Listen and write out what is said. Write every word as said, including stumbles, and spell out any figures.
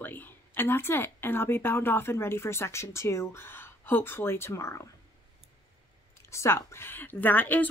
And that's it. And I'll be bound off and ready for section two, hopefully tomorrow. So that is